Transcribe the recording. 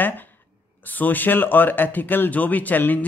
Social और ethical जो भी चैलेंजेस।